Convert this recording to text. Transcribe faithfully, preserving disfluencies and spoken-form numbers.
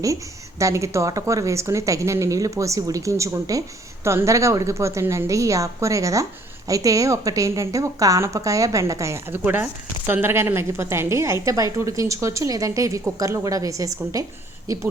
దానికి తోటకూర వేసుకుని తగినన్ని నీళ్లు పోసి ఉడికించుకుంటే తొందరగా ఉడికిపోతుందండి. ఈ ఆకుకూరే కదా. అయితే ఒక్కటి ఏంటంటే ఒక ఆనపకాయ, బెండకాయ అవి కూడా తొందరగానే మగ్గిపోతాయండి. అయితే బయట ఉడికించుకోవచ్చు, లేదంటే ఇవి కుక్కర్లో కూడా వేసేసుకుంటే ఈ.